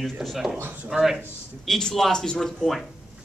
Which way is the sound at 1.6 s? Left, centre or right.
Centre.